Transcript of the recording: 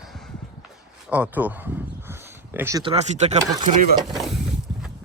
O, tu. Jak się trafi taka pokrywa.